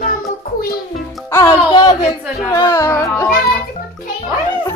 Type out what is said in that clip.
Queen. Another it's another crown. Now I have to put What is